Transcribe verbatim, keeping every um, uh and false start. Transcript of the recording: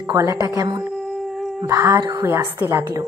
গলাটা কেমন ভার হয়ে আসতে লাগলো।